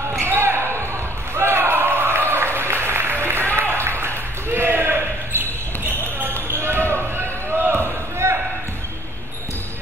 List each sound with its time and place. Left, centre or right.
0.2 s basketball bounce: right
1.3 s applause: right
4.0 s basketball bounce: right
6.5 s basketball bounce: right